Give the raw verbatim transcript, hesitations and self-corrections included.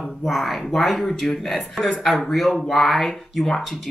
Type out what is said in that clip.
Why, why you're doing this. There's a real why you want to do.